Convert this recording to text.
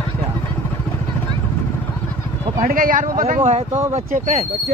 वो फट गया यार वो पतंग। वो है तो बच्चे पे।